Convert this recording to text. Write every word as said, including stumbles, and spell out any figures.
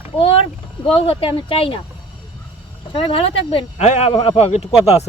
ওর বউ হতে আমি চাই না। সবাই ভালো থাকবেন। এই, আপা, একটু কথা আছে।